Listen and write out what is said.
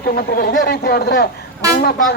ಮುಖ್ಯಮಂತ್ರಿಗಳು ಇದೇ ರೀತಿ ಆಡಿದ್ರೆ ನಿಮ್ಮ ಭಾಗ.